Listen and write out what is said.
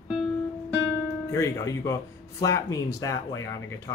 There you go. You go flat means that way on a guitar.